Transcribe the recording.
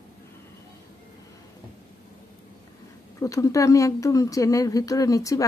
প্রথমটা আমি একদম চেনের ভিতরে নিচ্ছি।